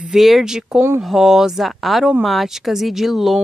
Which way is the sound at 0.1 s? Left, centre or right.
Centre.